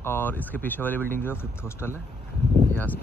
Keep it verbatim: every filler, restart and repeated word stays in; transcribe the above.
और इसके पीछे वाली बिल्डिंग जो है फिफ्थ हॉस्टल है। ये।